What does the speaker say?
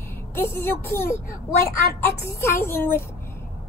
This is zucchini when I'm exercising with.